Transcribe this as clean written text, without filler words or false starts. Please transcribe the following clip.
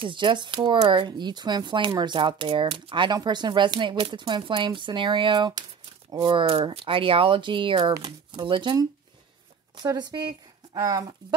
This is just for you twin flamers out there. I don't personally resonate with the twin flame scenario or ideology or religion, so to speak.